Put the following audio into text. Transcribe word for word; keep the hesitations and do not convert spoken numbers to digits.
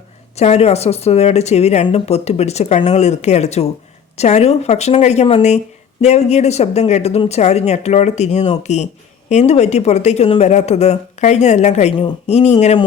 ചാരു അസ്വസ്ഥതയോടെ ചെവി രണ്ടും പൊത്തിപ്പിടിച്ച് കണ്ണുകൾ ഇറുക്കി അടച്ചു. ചാരു, ഭക്ഷണം കഴിക്കാൻ വന്നേ. ദേവകിയുടെ ശബ്ദം കേട്ടതും ചാരു ഞെട്ടലോടെ തിരിഞ്ഞു നോക്കി. എന്തു പറ്റി പുറത്തേക്കൊന്നും വരാത്തത്? കഴിഞ്ഞതെല്ലാം കഴിഞ്ഞു. ഇനി ഇങ്ങനെ.